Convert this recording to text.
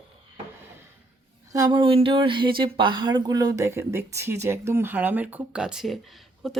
আমার উইন্ডোর এই যে পাহাড়গুলো দেখছি যে একদম হারামের খুব কাছে হতে।